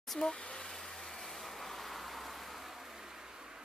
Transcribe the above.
Mo.